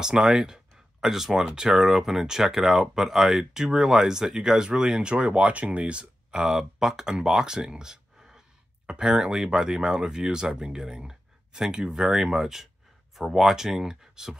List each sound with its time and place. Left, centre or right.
0.0 s speech: centre
6.4 s speech: centre